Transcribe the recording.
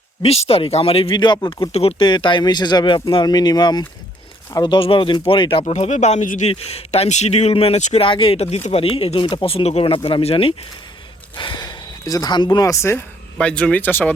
20 তারিখ। আমার এই ভিডিও আপলোড করতে করতে টাইম এসে যাবে আপনার মিনিমাম আরও 10-12 দিন পরে এটা আপলোড হবে, বা আমি যদি time schedule manage করে আগে এটা দিতে পারি, এই জমিটা পছন্দ করবেন আপনারা, আমি জানি। এই যে ধান বুনো আছে, বাইশ জমি চাষাবাদ।